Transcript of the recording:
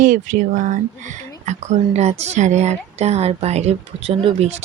Everyone, এখন রাত 8:30 আর বাইরে প্রচণ্ড বৃষ্টি।